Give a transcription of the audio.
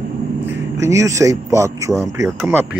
Can you say fuck Trump here? Come up here.